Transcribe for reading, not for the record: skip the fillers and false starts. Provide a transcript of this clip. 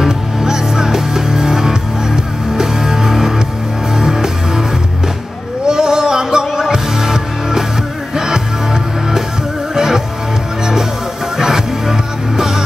Last night. Oh, I'm going down, down, down.